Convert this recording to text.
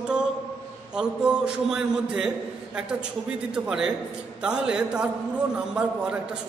অল্প সময়ের মধ্যে একটা ছবি দিতে পারে, তাহলে তার পুরো নাম্বার পাওয়ার একটা।